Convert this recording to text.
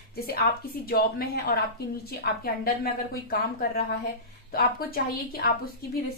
जैसे आप किसी जॉब में हैं और आपके नीचे, आपके अंडर में अगर कोई काम कर रहा है तो आपको चाहिए कि आप उसकी भी